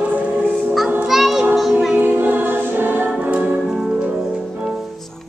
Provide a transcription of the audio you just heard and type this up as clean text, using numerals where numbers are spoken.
A baby.